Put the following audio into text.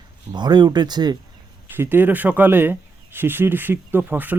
ভরে উঠেছে। শীতের সকালে শিশির সিক্ত ফসল।